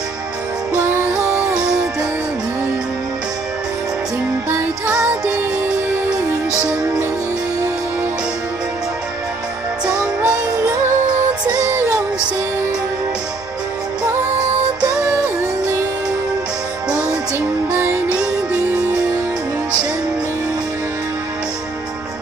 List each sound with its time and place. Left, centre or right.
1.1 s music: centre
4.8 s music: centre
9.8 s music: centre
14.8 s music: centre
17.6 s music: right